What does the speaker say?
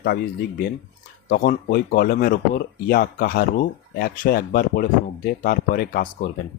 তাবিজ লিখবেন তখন ওই কলমের ওপর ইয়া কাহারু 101 বার পড়ে ফুঁক দিয়ে তারপরে কাজ করবেন।